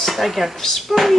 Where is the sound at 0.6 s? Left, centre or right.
Centre.